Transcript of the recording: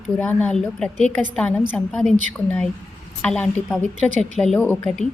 పురాణాల్లో ప్రత్యేక స్థానం సంపాదించుకున్నాయి. అలాంటి పవిత్ర చెట్లలో ఒకటి.